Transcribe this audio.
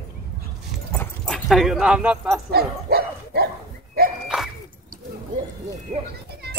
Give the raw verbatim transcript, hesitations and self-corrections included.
No, I'm not fast enough.